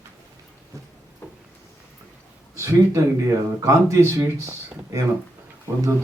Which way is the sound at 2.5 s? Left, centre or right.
Right.